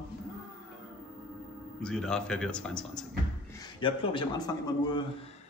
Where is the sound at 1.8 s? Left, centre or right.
Centre.